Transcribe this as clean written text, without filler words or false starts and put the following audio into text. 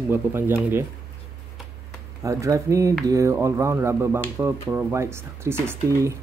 Berapa panjang dia. Hard drive ni dia all round rubber bumper, provides 360.